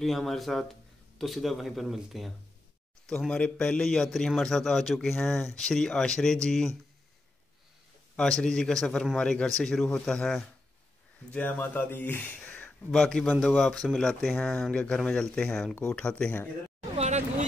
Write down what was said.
हमारे साथ, तो सीधा वहीं पर मिलते हैं। तो हमारे पहले यात्री हमारे साथ आ चुके हैं, श्री आश्रय जी। आश्रय जी का सफ़र हमारे घर से शुरू होता है। जय माता दी। बाकी बंदों को आपसे मिलाते हैं, उनके घर में चलते हैं, उनको उठाते हैं।